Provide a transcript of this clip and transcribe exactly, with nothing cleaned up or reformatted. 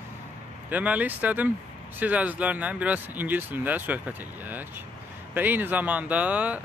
Deməli, istədim siz əzizlərlə biraz ingilis dilində söhbət eləyək və eyni zamanda.